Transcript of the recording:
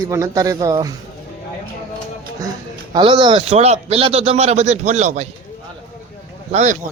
પણ અત્યારે તો હાલો તો હવે સોડા. પેલા તો તમારે બધે ફોન લાવો ભાઈ, લાવે ફોન.